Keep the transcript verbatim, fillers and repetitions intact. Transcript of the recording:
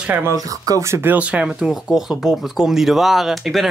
Schermen ook de goedkoopste beeldschermen toen gekocht op bol punt com die er waren. Ik ben er